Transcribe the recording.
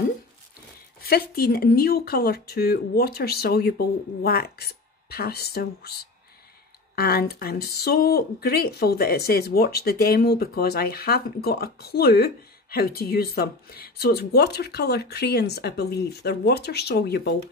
15 Neocolor 2 water-soluble wax pastels. And I'm so grateful that it says watch the demo because I haven't got a clue how to use them. So it's watercolour crayons, I believe. They're water soluble.